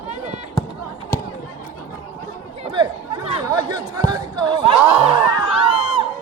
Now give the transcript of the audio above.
앞에, 아, 얘 잘하니까.